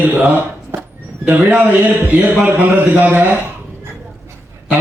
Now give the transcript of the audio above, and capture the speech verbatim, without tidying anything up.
இருக்கிறோம். இந்த விழாவை ஏற்பாடு பண்றதுக்காக.